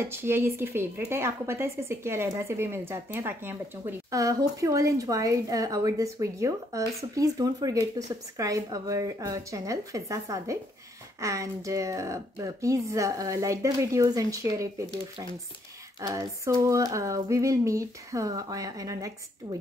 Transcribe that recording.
अच्छी है, ये इसकी फेवरेट है। आपको पता है इसके सिक्के अलहदा से भी मिल जाते हैं ताकि हम बच्चों को। Hope you all enjoyed our this video. So please don't forget to subscribe our channel Fizza Sadiq, and please like the videos and share it with your friends. So we will meet in our next video.